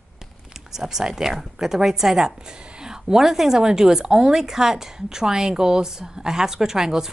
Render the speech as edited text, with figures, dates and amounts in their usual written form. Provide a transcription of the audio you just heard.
It's upside there. Get the right side up. One of the things I want to do is only cut triangles, half square triangles.